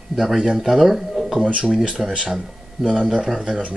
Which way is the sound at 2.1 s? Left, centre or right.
Centre.